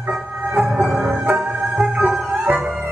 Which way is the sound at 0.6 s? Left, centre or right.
Centre.